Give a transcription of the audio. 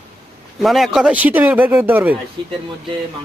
মানে এক কথায় শীতে বের করে দিতে পারবে। হ্যাঁ, শীতের মধ্যে।